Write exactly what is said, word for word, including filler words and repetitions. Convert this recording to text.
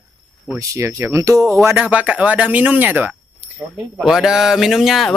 Oh, siap siap. Untuk wadah pakai wadah minumnya itu, Pak. Wadah minumnya.